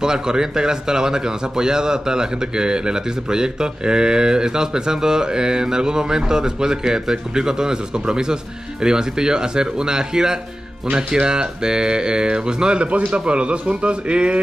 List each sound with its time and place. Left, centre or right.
0.0 s speech: centre